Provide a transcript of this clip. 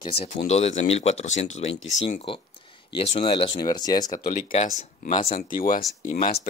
Que se fundó desde 1425 y es una de las universidades católicas más antiguas y más